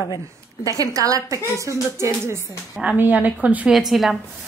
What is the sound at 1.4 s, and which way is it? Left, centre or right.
Speech, right.